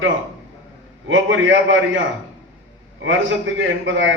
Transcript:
ஒவ்வொரு வியாபாரியும் வருஷத்துக்கு 80,000.